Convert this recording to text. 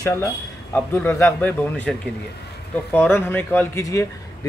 इंशाल्लाह अब्दुल रज़ाक भाई भुवनेश्वर के लिए। तो फ़ौरन हमें कॉल कीजिए।